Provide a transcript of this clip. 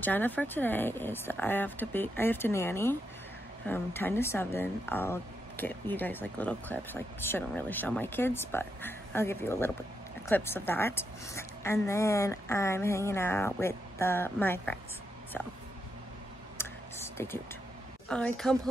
Agenda for today is that I have to nanny from 10 to 7. I'll get you guys like little clips. I shouldn't really show my kids, but I'll give you a little bit of clips of that. And then I'm hanging out with my friends. So stay tuned. I come